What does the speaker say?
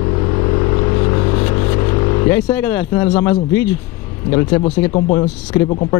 E é isso aí, galera. Finalizar mais um vídeo. Agradecer a você que acompanhou, se inscreveu, compartilhou.